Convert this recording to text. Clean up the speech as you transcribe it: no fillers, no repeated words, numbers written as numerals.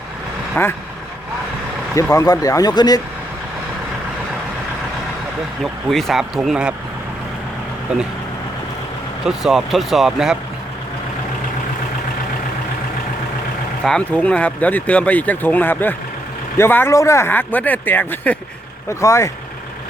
ฮะ เก็บของก่อนเดี๋ยวเอายกขึ้นอีก ยกปุ๋ยสามถุงนะครับ ตอนนี้ ทดสอบทดสอบนะครับ สามถุงนะครับ เดี๋ยวจะเติมไปอีกจักถุงนะครับเด้อ อย่าวางลงเด้อหักเบิดได้แตก ค่อยๆ